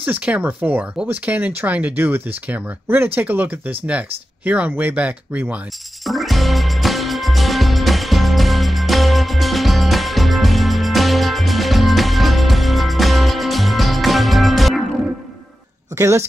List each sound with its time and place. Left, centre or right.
0.0 s speech: centre
6.0 s music: centre
16.0 s a woman's voice: right